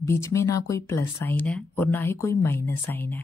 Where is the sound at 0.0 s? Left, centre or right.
Centre.